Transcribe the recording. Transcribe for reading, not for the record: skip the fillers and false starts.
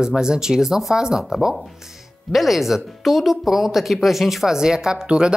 Mais antigas não faz não, tá bom? Beleza, tudo pronto aqui pra gente fazer a captura da